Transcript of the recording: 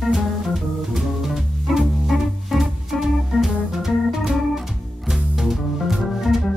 (no speech)